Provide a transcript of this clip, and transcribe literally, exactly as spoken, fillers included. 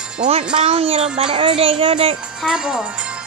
Born bound yellow butter. Habol.